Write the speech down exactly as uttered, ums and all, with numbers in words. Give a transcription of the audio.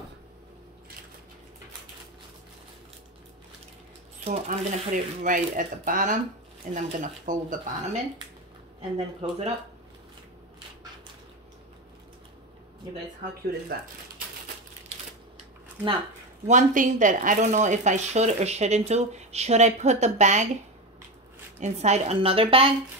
So I'm gonna put it right at the bottom, and I'm gonna fold the bottom in and then close it up. You guys, how cute is that? Now, one thing that I don't know if I should or shouldn't do, should I put the bag inside another bag?